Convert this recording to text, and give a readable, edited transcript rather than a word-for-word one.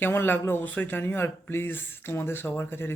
কেমন লাগলো অবশ্যই জানিও, আর প্লিজ তোমাদের সবার কাছে।